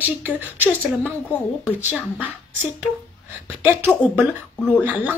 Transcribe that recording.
Dire que tu es seulement gros en haut, petit en bas. C'est tout. Peut-être au la langue.